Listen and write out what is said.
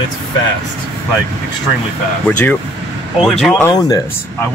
It's fast, like extremely fast. Would you own this?